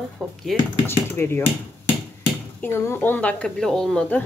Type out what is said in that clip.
Hop diye çekiveriyor. İnanın 10 dakika bile olmadı.